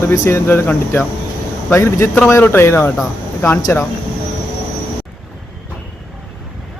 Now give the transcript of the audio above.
Service ചെയ്യുന്നത് കണ്ടിട്ടാ. ഭയങ്കര വിചിത്രമായൊരു ട്രെയിനാണ് കേട്ടോ, കാണിച്ചു തരാം.